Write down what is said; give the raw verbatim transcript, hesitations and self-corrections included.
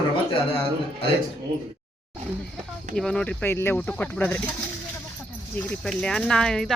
ಮತ್ತೆ ಅದೇ ಅದೇ. ಇವಾಗ ನೋಡ್ರಿಪ್ಪ, ಇಲ್ಲೇ ಊಟ ಕೊಟ್ಬಿಡೋದ್ರಿ. ಜಿಗ್ರಿ ಪಲ್ಯ, ಅನ್ನ ಇದು.